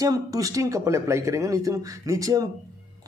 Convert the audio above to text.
हम twisting couple apply करेंगे, नीचे हम।